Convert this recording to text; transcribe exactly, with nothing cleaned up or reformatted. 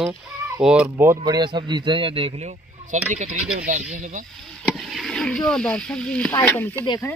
और बहुत बढ़िया सब्जी है, ये देख लो सब्जी कितनी जोरदार है। जोरदार सब्जी काय करनी देखने।